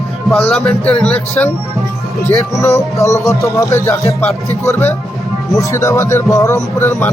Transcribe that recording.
পার্লামেন্টের ইলেকশন যে কোনো দলগতভাবে যাকে প্রার্থী করবে, মুর্শিদাবাদের বহরমপুরের।